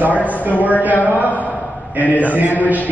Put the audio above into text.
Starts the workout off and is sandwiched.